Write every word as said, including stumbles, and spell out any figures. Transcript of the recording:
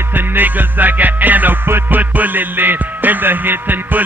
To niggas I got and a put put bullet lead in the hit and bullet.